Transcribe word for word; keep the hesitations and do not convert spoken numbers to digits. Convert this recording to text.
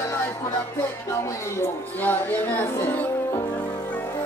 Life could have taken away you. Yeah, yeah, me I say.